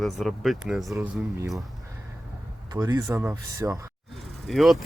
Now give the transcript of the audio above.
Зробити, не зрозуміло. Порізана вся. І от.